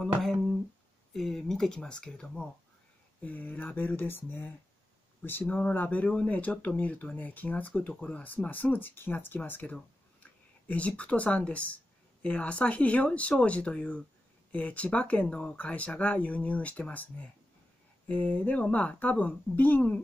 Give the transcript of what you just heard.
の辺、見てきますけれども、ラベルですね。後ろのラベルをね、ちょっと見るとね、気がつくところは、すぐ気がつきますけど、エジプト産です。朝日商事という、千葉県の会社が輸入してますね。でもまあ、多分瓶